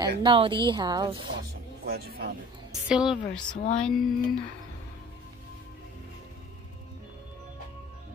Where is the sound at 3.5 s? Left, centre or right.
Left.